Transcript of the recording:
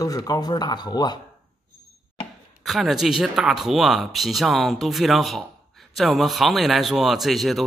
都是高分大头啊。看着这些大头啊，品相都非常好，在我们行内来说，这些都。